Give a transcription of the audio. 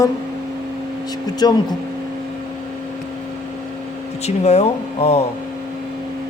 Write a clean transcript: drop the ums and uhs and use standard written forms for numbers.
19.9 97인가요?